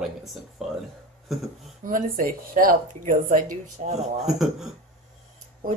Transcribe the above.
Isn't fun. I'm going to say shout because I do shout a lot. Would